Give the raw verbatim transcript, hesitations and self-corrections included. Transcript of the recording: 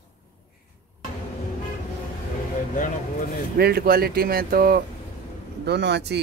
Build quality में तो दोनों अच्छी।